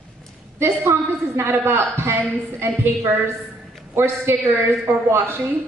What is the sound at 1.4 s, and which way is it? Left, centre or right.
A man's voice, right.